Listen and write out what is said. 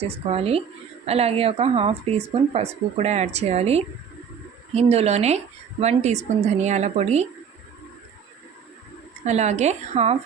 చేసుకోవాలి. అలాగే ఒక half tea spoon పసుపు కూడా యాడ్ చేయాలి. ఇందులోనే 1 టీ స్పూన్ ధనియాల పొడి, అలాగే హాఫ్